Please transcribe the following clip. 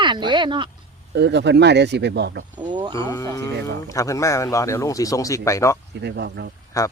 เด้เนาะ เออ ก็เพิ่นมาเดี๋ยวสิไปบอกดอก โอ้ เอาซะ สิไปบอก ถ้าเพิ่นมาแม่นบ่ เดี๋ยวลุงสิส่งซิกไปเนาะ สิไปบอกดอก ครับ